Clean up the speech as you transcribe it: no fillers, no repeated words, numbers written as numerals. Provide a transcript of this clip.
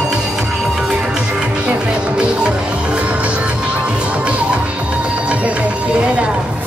Que me mire, que me quiera.